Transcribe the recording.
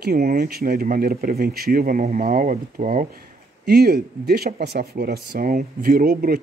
Antes, né, de maneira preventiva, normal, habitual. E deixa passar a floração, virou brotinho.